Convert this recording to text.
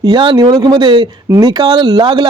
या निवडणुकीमध्ये निकाल लागला.